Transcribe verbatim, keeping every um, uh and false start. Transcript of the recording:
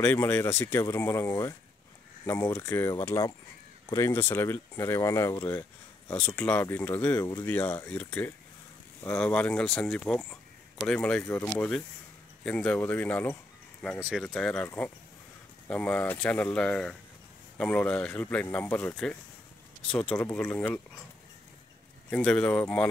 கொடைமலையை ரசிக்க விரும்புகிறவங்க நம்ம ஊருக்கு வரலாம். குறைந்த செலவில் நிறைவான ஒரு சுற்றுலா அப்படின்றது உறுதியாக இருக்குது. வாருங்கள், சந்திப்போம். கொடைமலைக்கு வரும்போது எந்த உதவினாலும் நாங்கள் செய்ய தயாராக இருக்கோம். நம்ம சேனலில் நம்மளோட ஹெல்ப்லைன் நம்பர் இருக்குது. ஸோ தொடர்பு கொள்ளுங்கள். எந்த விதமான.